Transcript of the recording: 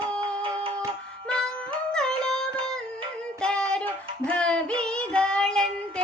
ಮಂಗಳವಂತರು ಭವಿಗಳಂತೆ.